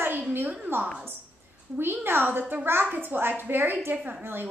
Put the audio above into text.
Studied Newton laws, we know that the rockets will act very differently.